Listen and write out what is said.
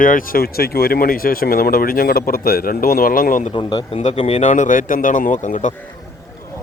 വെള്ളിയാഴ്ച ഉച്ചയ്ക്ക് 1 മണിക്ക് ശേഷം നമ്മുടെ വിഴിഞ്ഞം കടപ്പുറത്ത് 2-3 വള്ളങ്ങൾ വന്നിട്ടുണ്ട്. എന്തൊക്കെ മീനാണ്, റേറ്റ് എന്താണെന്ന് നോക്കാം കേട്ടോ.